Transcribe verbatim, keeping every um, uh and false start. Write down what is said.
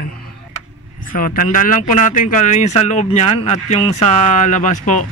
So tandaan lang po natin kung ano yung sa loob niyan at yung sa labas po.